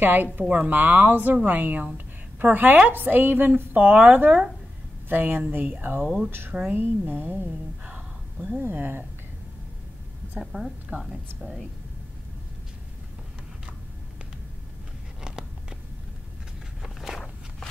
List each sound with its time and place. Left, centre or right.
0.0 s a woman's voice: right
7.8 s a sound: right
8.5 s speech: right
10.4 s a woman's voice: centre
16.8 s walk: centre